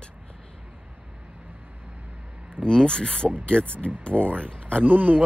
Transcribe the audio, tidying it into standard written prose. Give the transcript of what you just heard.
We no fit forget the boy. I no know.